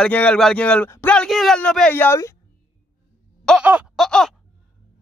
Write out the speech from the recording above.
Pral gen rèl, pral gen rèl, pral gen rèl nan peyi a wi. Oh oh, oh oh.